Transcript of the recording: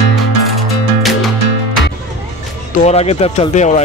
तो और आगे तरफ चलते हैं और।